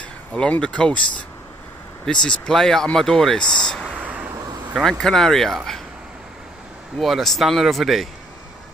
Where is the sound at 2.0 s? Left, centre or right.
Centre.